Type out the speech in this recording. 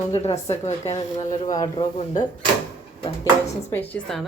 നമുക്ക് ഡ്രസ്സൊക്കെ വെക്കാനൊക്കെ നല്ലൊരു വാർഡ്രോബ് ഉണ്ട്. അത്യാവശ്യം സ്പേഷ്യസ് ആണ്.